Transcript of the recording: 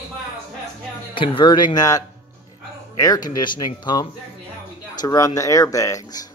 Converting that air conditioning pump to run the airbags.